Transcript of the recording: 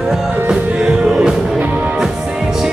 Runs with you. This ain't.